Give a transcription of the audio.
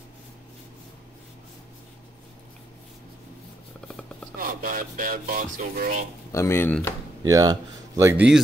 It's not a bad box overall. I mean, yeah. Like these.